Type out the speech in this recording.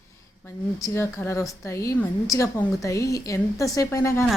మంచిగా కలర్ వస్తాయి, మంచిగా పొంగుతాయి. ఎంతసేపు అయినా కానీ.